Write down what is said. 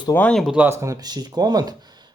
Будь ласка, напишіть комент.